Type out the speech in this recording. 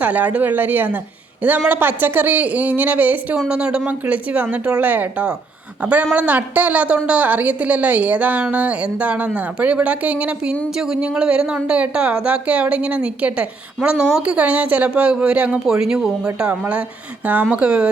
Salad വെള്ളരിയാന്ന്. ഇത് നമ്മുടെ പച്ചക്കറി ഇങ്ങനെ വേസ്റ്റ് കൊണ്ടുവന്ന് ഇടുമ്പം കിളിച്ച് വന്നിട്ടുള്ള കേട്ടോ. അപ്പോൾ നമ്മൾ നട്ടല്ലാത്തതുകൊണ്ട് അറിയത്തില്ലല്ലോ ഏതാണ് എന്താണെന്ന്. അപ്പോഴിവിടെയൊക്കെ ഇങ്ങനെ പിഞ്ചു കുഞ്ഞുങ്ങൾ വരുന്നുണ്ട് കേട്ടോ. അതൊക്കെ അവിടെ ഇങ്ങനെ നിൽക്കട്ടെ. നമ്മൾ നോക്കിക്കഴിഞ്ഞാൽ ചിലപ്പോൾ ഇവരങ്ങ് പൊഴിഞ്ഞു പോകും കേട്ടോ. നമുക്ക്.